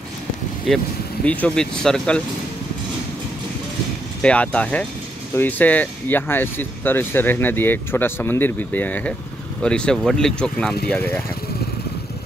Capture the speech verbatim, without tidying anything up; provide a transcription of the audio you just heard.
ये बीचों बीच सर्कल पे आता है, तो इसे यहाँ इसी तरह से रहने दिए। एक छोटा सा मंदिर भी दिया है और इसे वडली चौक नाम दिया गया है।